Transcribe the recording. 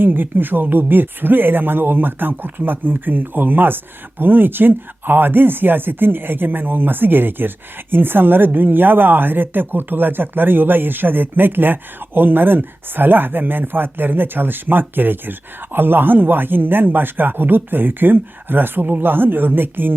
Gütmüş olduğu bir sürü elemanı olmaktan kurtulmak mümkün olmaz. Bunun için adil siyasetin egemen olması gerekir. İnsanları dünya ve ahirette kurtulacakları yola irşad etmekle onların salah ve menfaatlerine çalışmak gerekir. Allah'ın vahyinden başka hudut ve hüküm, Resulullah'ın örnekliğinden